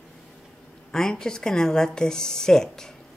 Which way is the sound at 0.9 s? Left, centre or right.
Centre.